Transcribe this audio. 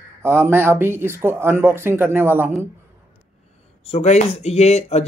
मैं अभी इसको अनबॉक्सिंग करने वाला हूँ। सो गाइज़, ये